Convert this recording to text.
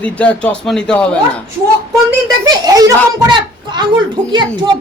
চশমা নিতে হবে না। চোখ কোন দিন দেখবি এইরকম করে আঙুল ঢুকিয়ে চোখ।